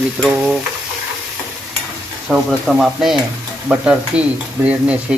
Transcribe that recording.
મિત્રો, સૌપ્રથમ આપણે બટરથી બ્રેડને.